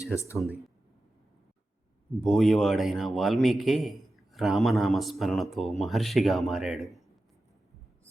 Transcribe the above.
చేస్తుంది. బోయవాడైన వాల్మీకే రామనామస్మరణతో మహర్షిగా మారాడు.